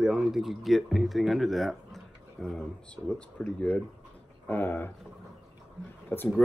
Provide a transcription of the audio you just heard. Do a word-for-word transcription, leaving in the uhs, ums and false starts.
I don't even think you could get anything under that. Um, so it looks pretty good. Uh, got some